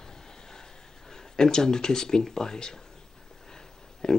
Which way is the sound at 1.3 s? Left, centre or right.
Left.